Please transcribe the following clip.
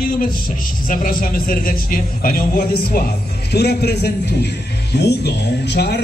Numer 6. Zapraszamy serdecznie panią Władysławę, która prezentuje długą, czarną.